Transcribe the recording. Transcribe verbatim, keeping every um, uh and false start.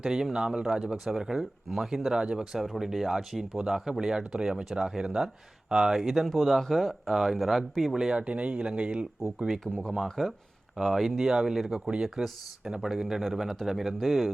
தெரியும், நாமல் ராஜபக்ச அவர்கள் மஹிந்த ராஜபக்ச அவர்களுடைய ஆட்சியின் போதாக விளையாட்டுத்துறை அமைச்சராக இருந்தார். ஆஹ் இதன் போதாக ஆஹ் இந்த ரக்பி விளையாட்டினை இலங்கையில் ஊக்குவிக்கும் முகமாக ஆஹ் இந்தியாவில் இருக்கக்கூடிய கிறிஸ் எனப்படுகின்ற நிறுவனத்திடமிருந்து.